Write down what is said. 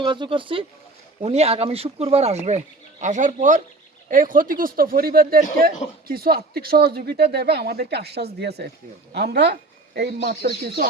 যোগাযোগ করছি, উনি আগামী শুক্রবার আসবে। আসার পর এই ক্ষতিগ্রস্ত পরিবারদেরকে কিছু আর্থিক সহযোগিতা দেবে, আমাদেরকে আশ্বাস দিয়েছে। আমরা এই মাত্র কিছু।